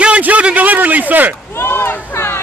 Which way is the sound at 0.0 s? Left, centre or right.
Right.